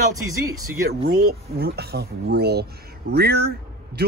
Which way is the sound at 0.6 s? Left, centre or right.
Right.